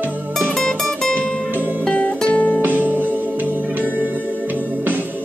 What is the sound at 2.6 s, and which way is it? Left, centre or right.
Music, right.